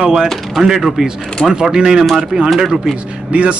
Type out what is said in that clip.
हुआ है 100 rupees, 149 MRP, 100 rupees. These are.